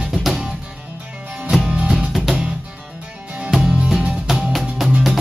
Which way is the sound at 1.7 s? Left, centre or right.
Right.